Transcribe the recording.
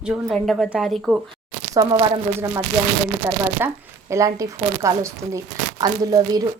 June 2వ తారీఖు సోమవారం రోజున మధ్యాహ్నం 2 తర్వాత ఎలాంటి ఫోన్ కాల్ వస్తుంది? అందులో వీరు.